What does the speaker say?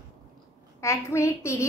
1 minute 30।